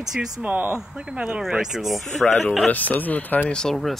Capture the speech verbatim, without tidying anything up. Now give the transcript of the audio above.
Too small. Look at my little wrists. Break your little fragile wrists. Those are the tiniest little wrists.